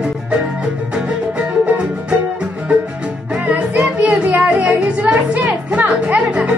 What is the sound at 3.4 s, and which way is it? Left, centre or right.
Music, right.